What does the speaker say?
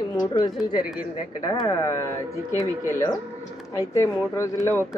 3 రోజులు జరిగింది అక్కడ జీకేవీకేలో. అయితే 3 రోజుల్లో ఒక